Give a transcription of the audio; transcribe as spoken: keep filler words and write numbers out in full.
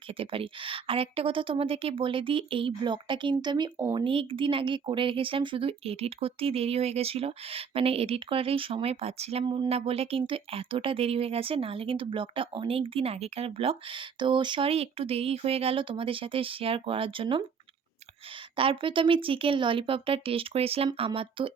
খেতে পারি। আর একটা কথা তোমাদেরকে বলে দিই, এই ব্লগটা কিন্তু আমি অনেক দিন আগে করে রেখেছিলাম, শুধু এডিট করতেই দেরি হয়ে গেছিলো, মানে এডিট করারই সময় পাচ্ছিলাম না বলে কিন্তু এতটা দেরি হয়ে গেছে, নাহলে কিন্তু ব্লগটা অনেক দিন আগেকার ব্লগ। তো সরি, একটু দেরি হয়ে গেল তোমাদের সাথে শেয়ার করার জন্য। তারপরে তো আমি চিকেন ললিপপটা টেস্ট করেছিলাম, আমার তো।